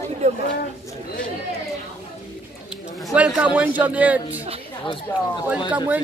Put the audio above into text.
Welcome Angel Gate. Welcome.